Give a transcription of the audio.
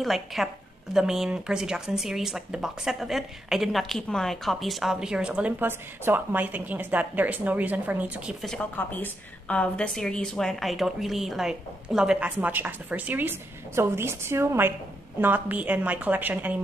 Like kept the main Percy Jackson series, like the box set of it. I did not keep my copies of The Heroes of Olympus, so my thinking is that there is no reason for me to keep physical copies of the series when I don't really like love it as much as the first series. So these two might not be in my collection anymore.